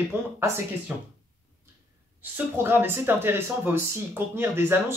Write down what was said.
Répondre à ces questions. Ce programme, et c'est intéressant, va aussi contenir des annonces.